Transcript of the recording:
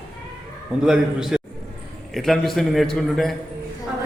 ముందుగా అది కృషి ఎట్లా అనిపిస్తుంది మీరు నేర్చుకుంటుంటే?